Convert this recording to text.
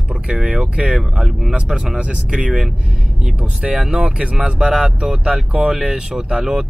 Porque veo que algunas personas escriben y postean, no, que es más barato tal college o tal otro.